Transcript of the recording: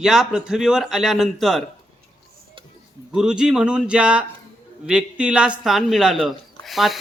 या पृथ्वीवर आल्यानंतर गुरुजी म्हणून ज्या व्यक्तीला स्थान मिळालं, पात्र.